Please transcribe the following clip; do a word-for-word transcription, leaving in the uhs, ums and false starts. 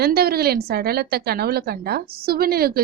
இறந்தவர்களின் சடலத்தை கனவுல கண்டா சுப நிகழ்ச்சி.